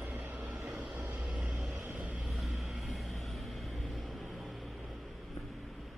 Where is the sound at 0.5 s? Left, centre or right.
Centre.